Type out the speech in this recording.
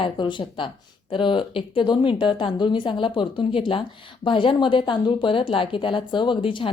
करू शकता. तर 1 ते 2 मिनटं तांदूळ मी चांगला परतून घेतला. भाज्यांमध्ये तांदूळ परतला की त्याला चव अगदी छान.